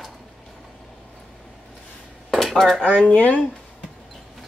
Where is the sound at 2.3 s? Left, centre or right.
Centre.